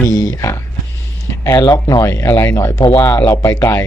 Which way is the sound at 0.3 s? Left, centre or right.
Left.